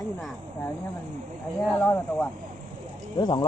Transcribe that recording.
อยู่นะ แต่อันเนี้ยมันอันเนี้ย100 กว่าตัว หรือ2